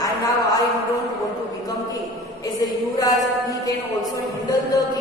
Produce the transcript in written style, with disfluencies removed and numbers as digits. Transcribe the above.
Now I don't want to become king. As a Yuvraj, he can also handle the